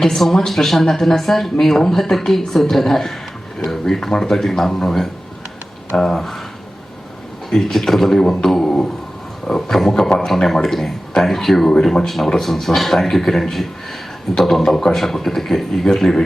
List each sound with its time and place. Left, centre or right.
0.0 s speech: centre
7.5 s speech: centre
8.2 s speech: centre